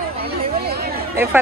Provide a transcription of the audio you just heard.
এইফালে।